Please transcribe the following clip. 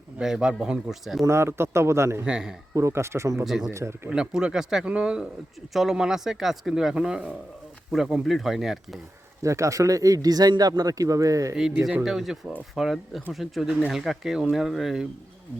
ব্যয়ভার বহন করছে। ওনার তত্ত্বাবধানে হ্যাঁ হ্যাঁ পুরো কাজটা সম্পাদন হচ্ছে আর কি। না, পুরো কাজটা এখনো চলমান আছে, কাজ কিন্তু এখনো পুরো কমপ্লিট হয়নি আর কি। যাক, আসলে এই ডিজাইনটা আপনারা কিভাবে এই ডিজাইনটা ওই যে ফরহাদ হোসেন চৌধুরী নেহাল কাকে ওনার।